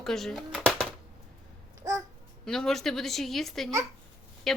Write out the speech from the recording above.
Покажи. Ну, може, ти будеш їх їсти, ні? Я